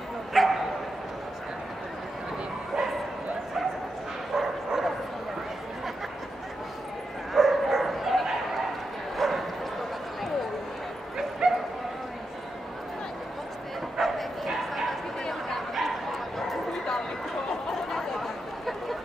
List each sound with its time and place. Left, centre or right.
0.3 s bow-wow: centre
4.4 s bow-wow: centre
7.3 s bow-wow: centre
11.4 s bow-wow: centre
13.9 s bow-wow: centre
17.9 s a sound: centre